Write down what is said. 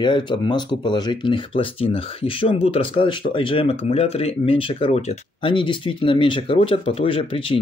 Обмазку положительных пластинах. Еще он будет рассказывать, что AGM аккумуляторы меньше коротят. Они действительно меньше коротят по той же причине.